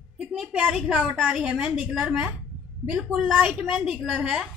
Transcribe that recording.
कितनी प्यारी खिलावट आ रही है मेहंदी कलर में, बिल्कुल लाइट मेहंदी कलर है।